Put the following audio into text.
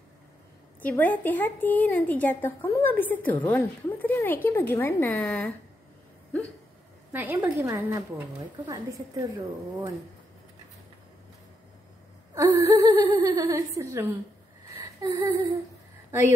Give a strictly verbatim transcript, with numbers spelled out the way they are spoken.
Ciboy hati-hati nanti jatuh. Kamu nggak bisa turun. Kamu tadi naiknya bagaimana? Hmm? Naiknya bagaimana, Boy? Kok nggak bisa turun? Serem. Ayo.